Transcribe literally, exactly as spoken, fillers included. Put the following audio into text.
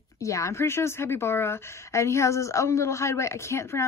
Yeah, I'm pretty sure it's capybara, and he has his own little hideaway. I can't pronounce.